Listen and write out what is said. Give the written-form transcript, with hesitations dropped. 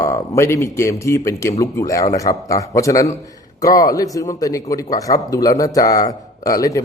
ไม่ได้มีเกมที่เป็นเกมรุกอยู่แล้วนะครับนะเพราะฉะนั้นก็เลือกซื้อมอนเตเนโกรดีกว่าครับ ดูแล้วน่าจะเล่นใน